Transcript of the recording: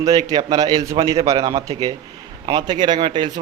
সুন্দর একটি আপনারা এল সোফা নিতে পারেন আমার থেকে। এরকম একটা এল।